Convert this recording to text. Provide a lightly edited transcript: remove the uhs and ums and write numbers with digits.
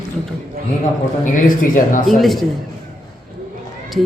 नी ना photo, English teacher, English teacher.